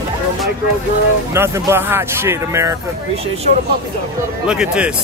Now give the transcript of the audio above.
Little micro girl. Nothing but hot shit, America. Appreciate it. Show the puppies up. Look at this.